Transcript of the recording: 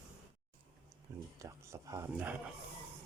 จากสภาพนะฮะ